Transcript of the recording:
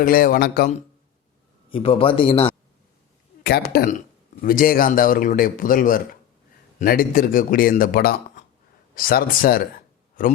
நண்பர்களே வணக்கம். இப்போ பார்த்தீங்கன்னா கேப்டன் விஜயகாந்த் அவர்களுடைய புதல்வர் நடித்திருக்கக்கூடிய இந்த படம் சரத் சார் ரொம்ப.